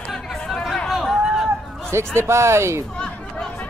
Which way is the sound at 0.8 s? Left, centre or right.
Centre.